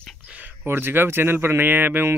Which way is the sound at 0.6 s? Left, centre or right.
Right.